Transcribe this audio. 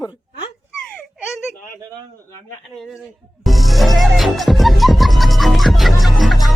Hindi.